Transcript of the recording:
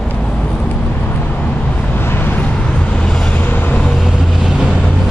(no speech)